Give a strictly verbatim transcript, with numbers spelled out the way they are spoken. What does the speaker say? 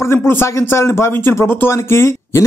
సంప్రదింపులు సాగించాలని భావించిన ప్రభుత్వానికి.